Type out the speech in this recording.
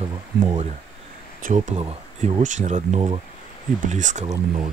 Моря, теплого и очень родного и близкого многим.